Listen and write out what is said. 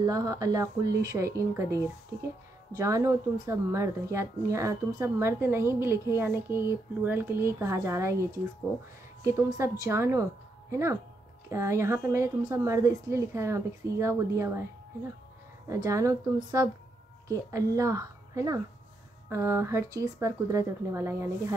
अला कुल्ली शैइन कदीर, ठीक है। जानो तुम सब मर्द, या तुम सब मर्द नहीं भी लिखे, यानी कि ये प्लूरल के लिए कहा जा रहा है ये चीज़ को कि तुम सब जानो, है ना। यहाँ पर मैंने तुम सब मर्द इसलिए लिखा है, यहाँ पे सीगा वो दिया हुआ है ना। जानो तुम सब कि अल्लाह, है ना, हर चीज़ पर कुदरत रखने वाला है, यानी कि।